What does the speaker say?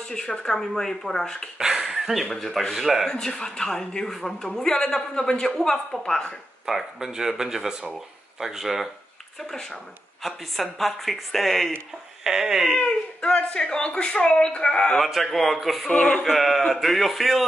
Bądźcie świadkami mojej porażki. Nie będzie tak źle. Będzie fatalnie, już wam to mówię, ale na pewno będzie ubaw popachy. Tak, będzie wesoło. Także zapraszamy. Happy St. Patrick's Day! Hej! Zobaczcie, jaką mam koszulkę! Zobaczcie, jaką mam koszulkę! Do you feel